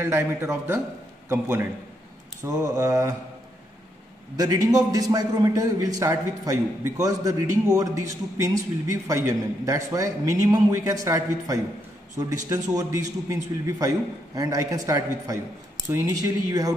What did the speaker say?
Diameter of the component. So the reading of this micrometer will start with 5, because the reading over these two pins will be 5 mm. That's why minimum we can start with 5. So distance over these two pins will be 5 and I can start with 5. So initially you have